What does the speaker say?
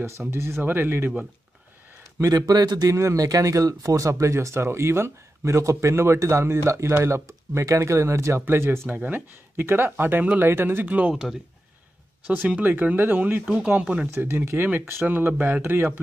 చేస్తాం. This is our LED bulb. మీరు ఎప్పుడైతే దీని మీద mechanical force apply చేస్తారో, ఈవెన్ మీరు ఒక పెన్ను బట్టి దాని మీద ఇలా ఇలా ఇలా mechanical energy apply చేసినా కానీ ఇక్కడ ఆ టైంలో లైట్ అనేది గ్లో అవుతుంది. సో సింపుల్, ఇక్కడ ఉండేది ఓన్లీ 2 కాంపోనెంట్స్. దీనికి ఏం external battery apply.